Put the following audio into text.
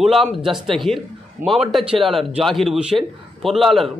குலாம் ஜஸ்தகீர், மாவட்ட செயலாளர் ஜாகிர் ஹுசேன், பொருளாளர்.